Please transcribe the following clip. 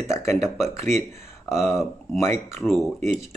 Takkan dapat create micro edge.